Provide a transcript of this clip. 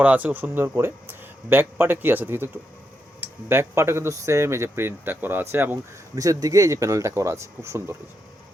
করা আছে খুব সুন্দর করে। ব্যাক পার্টে কি আছে দেখি তো একটু। ব্যাক পার্টে কিন্তু সেম এই যে প্রিন্টটা করা আছে এবং নিচের দিকে এই যে প্যানেলটা করা আছে খুব সুন্দর।